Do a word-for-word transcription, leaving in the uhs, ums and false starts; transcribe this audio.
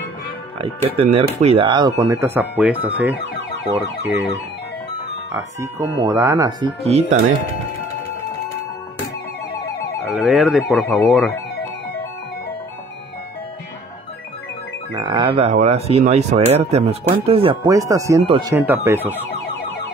Hay que tener cuidado con estas apuestas, eh, porque así como dan, así quitan, eh. Al verde, por favor. Nada, ahora sí no hay suerte, amigos. ¿Cuánto es de apuesta? ciento ochenta pesos.